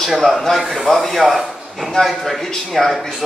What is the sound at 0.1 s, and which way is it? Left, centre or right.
Speech, centre.